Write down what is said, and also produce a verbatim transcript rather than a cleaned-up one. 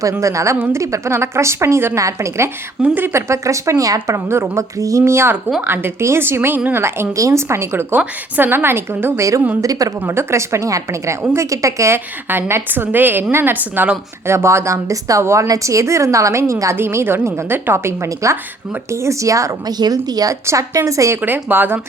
இருந்ததுனால முந்திரி பருப்பை நல்லா க்ரஷ் பண்ணி இதோட நான் ஆட் பண்ணிக்கிறேன். முந்திரி பருப்பை க்ரஷ் பண்ணி ஆட் பண்ணும்போது ரொம்ப க்ரீமியாக இருக்கும். அண்ட் டேஸ்ட்டையுமே இன்னும் நல்லா என்ஹான்ஸ் பண்ணி கொடுக்கும். ஸோ அதனால் நான் இன்றைக்கி வந்து வெறும் முந்திரி பருப்பை மட்டும் க்ரஷ் பண்ணி ஆட் பண்ணிக்கிறேன். உங்கள் கிட்டக்க நட்ஸ் வந்து என்ன நட்ஸ் இருந்தாலும், அதாவது பாதாம், பிஸ்தா, வால்நட்ஸ் எது இருந்தாலுமே நீங்கள் அதையுமே இதோட நீங்கள் வந்து டாப்பிங் பண்ணிக்கலாம். ரொம்ப டேஸ்டியாக, ரொம்ப ஹெல்த்தியாக, சட்டுன்னு செய்யக்கூடிய பாதாம்.